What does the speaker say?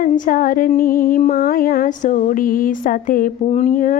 સંસારની માયા છોડી, સાથે પુણ્ય.